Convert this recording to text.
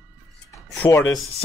For this.